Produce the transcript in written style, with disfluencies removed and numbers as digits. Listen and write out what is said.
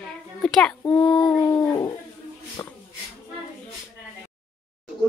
उठा ऊ।